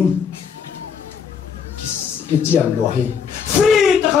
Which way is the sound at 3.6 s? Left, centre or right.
Centre.